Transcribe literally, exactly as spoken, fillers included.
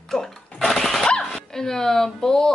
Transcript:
Go on. In a bowl.